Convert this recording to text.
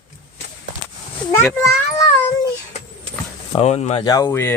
હવનમાં જવું એ.